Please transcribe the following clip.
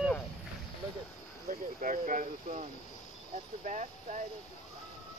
Look at the backside of the sun. That's the backside of the sun.